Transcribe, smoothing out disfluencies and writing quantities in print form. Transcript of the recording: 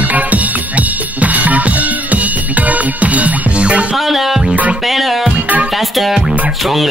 Harder, better, faster, stronger.